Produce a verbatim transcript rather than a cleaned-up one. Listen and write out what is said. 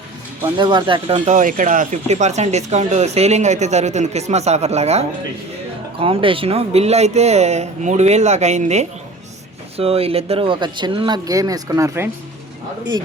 వందే భారత్ ఎక్కడంతో ఇక్కడ fifty percent discount selling అయితే జరుగుతుంది క్రిస్మస్ ఆఫర్ లాగా. కాంపిటీషను బిల్ అయితే మూడు వేలు దాకా అయింది. సో వీళ్ళిద్దరూ ఒక చిన్న గేమ్ వేసుకున్నారు ఫ్రెండ్స్. ఈ.